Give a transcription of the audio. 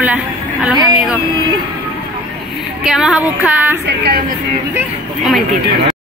Hola a los amigos. Que vamos a buscar. Cerca de donde tú vives. Un momentito.